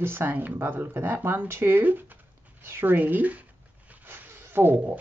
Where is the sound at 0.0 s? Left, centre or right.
Right.